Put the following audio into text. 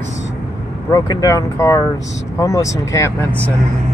Broken down cars, homeless encampments, and